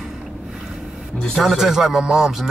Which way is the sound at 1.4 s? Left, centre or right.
Centre.